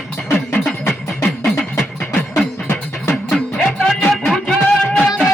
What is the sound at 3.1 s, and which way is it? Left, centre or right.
Music, centre.